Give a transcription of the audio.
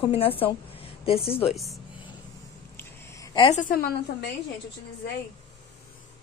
Combinação desses dois. Essa semana também, gente, eu utilizei.